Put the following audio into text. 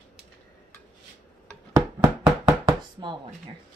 Small one here.